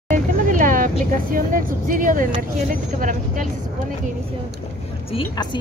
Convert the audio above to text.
El tema de la aplicación del subsidio de energía eléctrica para Mexicali se supone que inició. Sí, así.